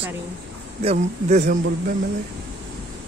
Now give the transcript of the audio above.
Cariño. Desenvolvémele.